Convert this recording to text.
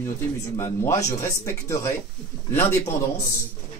Musulmane. Moi, je respecterai l'indépendance.